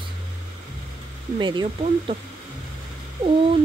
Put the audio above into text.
Medio punto. 1,